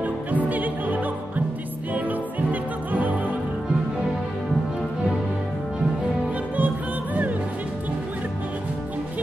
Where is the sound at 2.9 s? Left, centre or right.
Right.